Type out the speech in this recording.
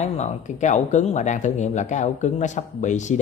Mà cái ổ cứng mà đang thử nghiệm là cái ổ cứng nó sắp bị.